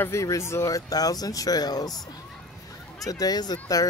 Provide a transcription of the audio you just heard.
RV Resort, Thousand Trails. Today is the third.